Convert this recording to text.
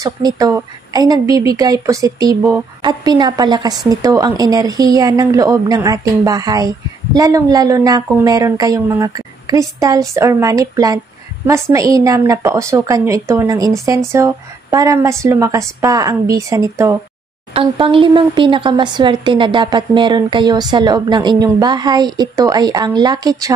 Nito ay nagbibigay positibo at pinapalakas nito ang enerhiya ng loob ng ating bahay. Lalong-lalo na kung meron kayong mga crystals or money plant, mas mainam na pausukan nyo ito ng insenso para mas lumakas pa ang bisa nito. Ang panglimang pinakamaswerte na dapat meron kayo sa loob ng inyong bahay, ito ay ang Lucky Charm.